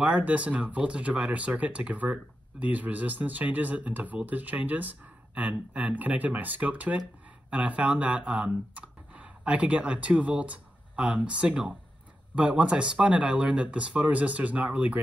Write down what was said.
Wired this in a voltage divider circuit to convert these resistance changes into voltage changes and connected my scope to it. And I found that I could get a 2 volt signal. But once I spun it, I learned that this photoresistor is not really great.